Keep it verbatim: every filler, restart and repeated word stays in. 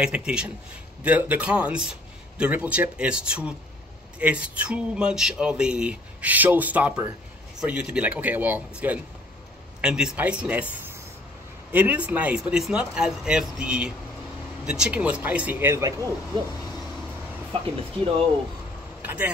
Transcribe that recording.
Expectation. The the cons, the ripple chip is too is too much of a showstopper for you to be like, okay, well, it's good. And the spiciness, it is nice, but it's not as if the the chicken was spicy. It's like, oh, look, fucking mosquito, goddamn.